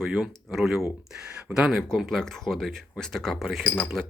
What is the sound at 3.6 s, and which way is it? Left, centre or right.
Speech, left.